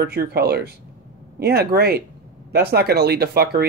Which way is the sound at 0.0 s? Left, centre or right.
Right.